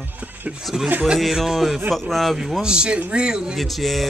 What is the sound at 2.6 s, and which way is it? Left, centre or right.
Speech, centre.